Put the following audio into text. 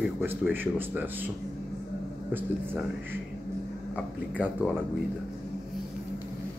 Che questo esce lo stesso. Questo è Zanshin applicato alla guida.